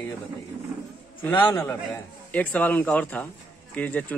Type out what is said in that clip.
ये बताइए, चुनाव न लड़ रहे हैं। एक सवाल उनका और था कि जो।